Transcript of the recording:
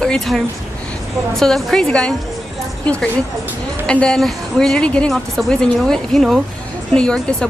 Story time. So the crazy guy, he was crazy. And then we're literally getting off the subways, and you know what? If you know New York, the subway.